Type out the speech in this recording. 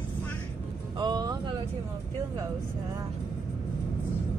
Oh, kalau di mobil nggak usah.